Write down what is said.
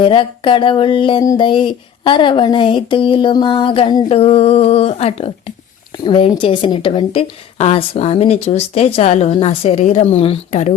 నిరక్కడవుళ్ళెందై అరవణై తుయిలుమాగంటూ. అటు వేంచేసినటువంటి ఆ స్వామిని చూస్తే చాలు నా శరీరము కరువు.